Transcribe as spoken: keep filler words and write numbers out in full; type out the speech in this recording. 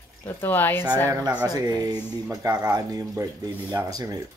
Tutuwa yun sa Sayang lang kasi hindi magkakaano yung birthday nila kasi may